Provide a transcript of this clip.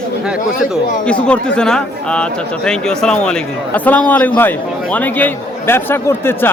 হ্যাঁ, করছে তো। কিছু করতেছে না। আচ্ছা আচ্ছা, thank you. আসসালামু আলাইকুম। আসসালামু আলাইকুম ভাই, অনেকেই ব্যবসা করতে চায়।